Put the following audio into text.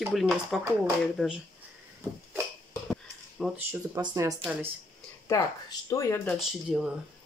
Были, не распаковывала я их даже. Вот еще запасные остались. Так, что я дальше делаю?